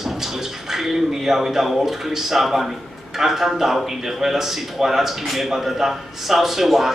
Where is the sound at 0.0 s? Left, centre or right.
Centre.